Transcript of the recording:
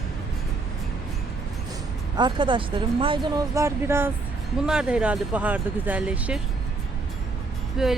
Arkadaşlarım, maydanozlar biraz, bunlar da herhalde baharda güzelleşir. Böyle.